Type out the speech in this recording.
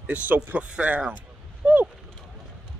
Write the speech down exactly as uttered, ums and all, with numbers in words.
It's so profound. Woo.